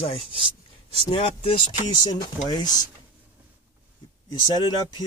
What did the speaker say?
I snap this piece into place. You set it up here.